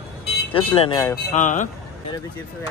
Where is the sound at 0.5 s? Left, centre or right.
Centre.